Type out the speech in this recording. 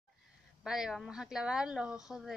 Vale, vamos a clavar los ojos de